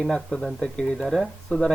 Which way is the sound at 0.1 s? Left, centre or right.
Centre.